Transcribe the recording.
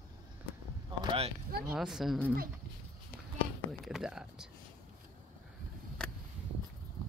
All right. Awesome. Look at that.